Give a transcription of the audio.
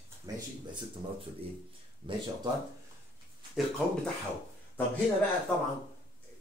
ماشي، يبقى 6 مرات في الايه؟ ماشي يا ابطال. القانون بتاعها اهو. طب هنا بقى طبعا.